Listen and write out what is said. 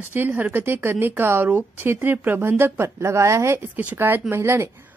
अश्लील हरकतें करने का आरोप क्षेत्रीय प्रबंधक पर लगाया है। इसकी शिकायत महिला ने।